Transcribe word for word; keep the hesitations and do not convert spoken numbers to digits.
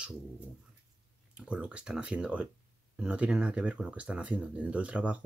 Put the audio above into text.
Su, con lo que están haciendo. No tiene nada que ver con lo que están haciendo dentro del trabajo.